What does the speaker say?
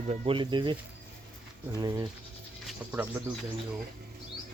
બોલી દેવી. અને આપણા બધું બેન જો.